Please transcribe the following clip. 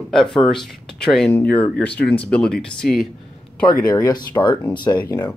At first, to train your student's ability to see target area, start and say,